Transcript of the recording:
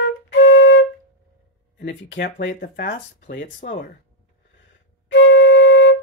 And if you can't play it that fast, play it slower.